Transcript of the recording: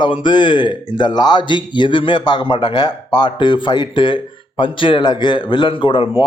வந்து இந்த லாஜிக் எதுவுமே பார்க்க மாட்டாங்க. பாட்டு, ஃபைட்டு, பஞ்சு டைலாக்கு, வில்லன் கூட.